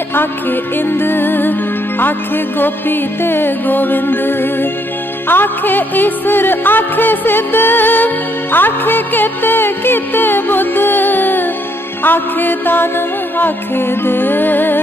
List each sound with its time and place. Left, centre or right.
0.1 s music: left